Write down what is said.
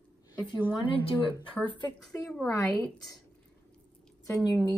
If you want to do it perfectly right, then you need